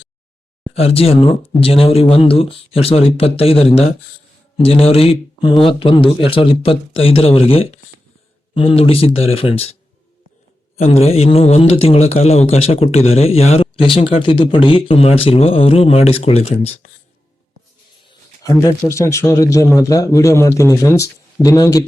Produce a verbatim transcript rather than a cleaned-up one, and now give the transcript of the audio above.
ಅರ್ಜಿಯನ್ನು ಜನವರಿ ಒಂದು ಎರಡ್ ಸಾವಿರದ ಇಪ್ಪತ್ತೈದರಿಂದ ಜನವರಿ ಮೂವತ್ತೊಂದು ಎರಡ್ ಸಾವಿರದ ಇಪ್ಪತ್ತೈದರವರೆಗೆ ಮುಂದೂಡಿಸಿದ್ದಾರೆ ಫ್ರೆಂಡ್ಸ್. ಅಂದರೆ ಇನ್ನು ಒಂದು ತಿಂಗಳ ಕಾಲ ಅವಕಾಶ ಕೊಟ್ಟಿದ್ದಾರೆ. ಯಾರು ರೇಷನ್ ಕಾರ್ಡ್ ತಿದ್ದುಪಡಿ ಮಾಡಿಸಿಲ್ವೋ ಅವರು ಮಾಡಿಸ್ಕೊಳ್ಳಿ friends. Hundred percent sure ಇದ್ರೆ ಮಾತ್ರ ವಿಡಿಯೋ ಮಾಡ್ತೀನಿ ಫ್ರೆಂಡ್ಸ್. ದಿನಾಂಕ.